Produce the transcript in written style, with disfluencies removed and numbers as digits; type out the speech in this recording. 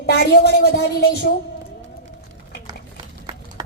તાળીઓ વડે વધાવી લઈશું.